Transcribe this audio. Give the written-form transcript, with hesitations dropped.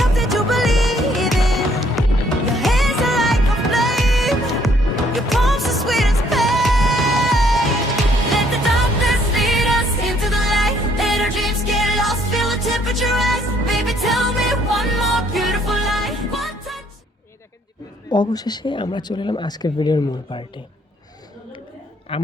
Something to believe in. Your hands are like a flame. Your palms are sweet as pain. Let the darkness lead us into the light. Let our dreams get lost, feel the temperature rise. Baby, tell me one more beautiful lie. One touch. অবশেষে আমরা চলে এলাম আজকের ভিডিওর মূল পার্টে।